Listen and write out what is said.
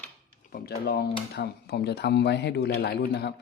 ผมจะทำไว้ให้ดูหลาย ๆ รุ่นนะครับ